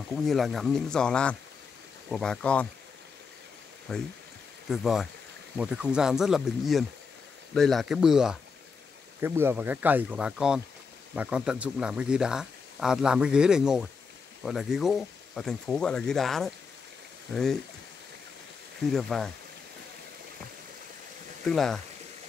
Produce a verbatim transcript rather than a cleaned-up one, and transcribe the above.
Cũng như là ngắm những giò lan của bà con. Đấy, tuyệt vời. Một cái không gian rất là bình yên. Đây là cái bừa, cái bừa và cái cày của bà con. Bà con tận dụng làm cái ghế đá, à, làm cái ghế để ngồi, gọi là ghế gỗ, ở thành phố gọi là ghế đá đấy. Đấy, phi điệp vàng. Tức là